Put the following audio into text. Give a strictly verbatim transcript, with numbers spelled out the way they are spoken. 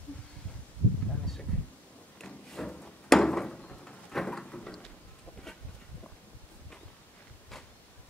Камешек.